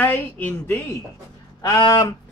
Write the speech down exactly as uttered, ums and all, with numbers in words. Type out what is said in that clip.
Indeed. Um,